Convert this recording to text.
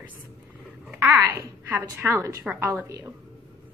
I have a challenge for all of you.